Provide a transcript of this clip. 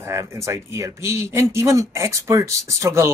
have inside ELPE, and even experts struggle